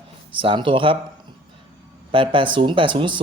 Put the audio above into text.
3 ตัวครับ 880 800